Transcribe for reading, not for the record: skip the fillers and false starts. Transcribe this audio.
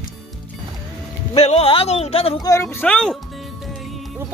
Melou a água, vontade vulcão erupção.